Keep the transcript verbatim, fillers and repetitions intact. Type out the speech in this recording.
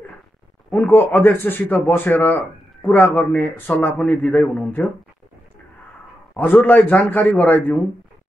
उनको अध्यक्षसित बसेर कुरा गर्ने सल्लाह पनि दिँदै हुनुहुन्थ्यो। हजुरलाई जानकारी गराइदिउँ।